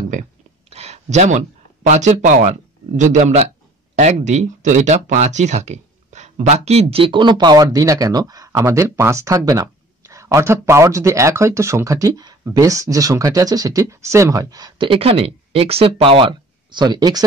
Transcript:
যেমন 5-এর পাওয়ার যদি আমরা 1 দিই তো এটা 5ই থাকে, বাকি যে কোনো পাওয়ার দিই না কেন আমাদের 5 থাকবে না। অর্থাৎ পাওয়ার যদি 1 হয় তো সংখ্যাটি বেস যে সংখ্যাটি আছে সেটি সেম হয়। তো এখানে এক্স এর পাওয়ার, সরি, এক্স।